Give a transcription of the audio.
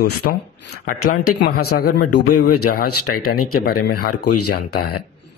दोस्तों, अटलांटिक महासागर में डूबे हुए जहाज टाइटैनिक के बारे में हर कोई जानता है।